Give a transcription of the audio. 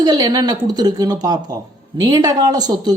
என்னென்ன கொடுத்துருக்குன்னு பார்ப்போம். நீண்ட கால சொத்து.